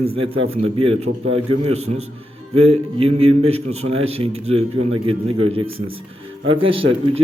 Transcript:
Etrafında bir yere toprağa gömüyorsunuz ve 20-25 gün sonra her şeyin düzelip yoluna girdiğini göreceksiniz. Arkadaşlar,